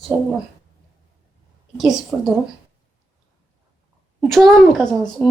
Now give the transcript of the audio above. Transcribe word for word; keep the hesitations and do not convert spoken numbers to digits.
Söylüyorum. iki sıfır durum. üç olan mı kazansın?